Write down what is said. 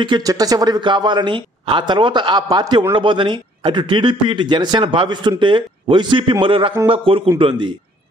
చిట్ట చివరివి కావాలని, ఆ తర్వాత ఆ పార్టీ ఉండబోదని అటు టీడీపీ ఇటు జనసేన భావిస్తుంటే వైసీపీ మరో రకంగా కోరుకుంటోంది.